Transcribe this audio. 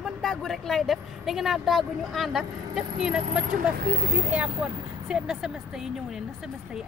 Man daagu rek lay def, da ngeen a daagu ñu ànda def nii nag ma cumba fii si biir airport bi, seet na semestre yi ñëw ne na semestre yi.